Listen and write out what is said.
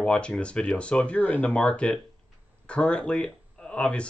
Watching this video. So if you're in the market currently, obviously